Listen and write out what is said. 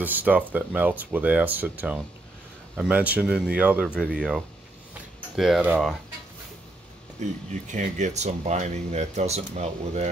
The stuff that melts with acetone. I mentioned in the other video that you can get some binding that doesn't melt with